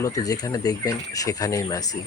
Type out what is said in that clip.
মূলত যেখানে দেখবেন সেখানেই মাছি।